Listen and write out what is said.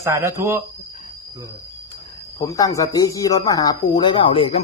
สาธุ ผมตั้งสติขี่รถมาหาปู่เลยมาเอาเลขนำ